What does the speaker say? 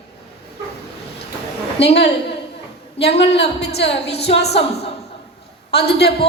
നിങ്ങൾ ഞങ്ങളിൽ അർപ്പിച്ച വിശ്വാസം അതിന്റെ.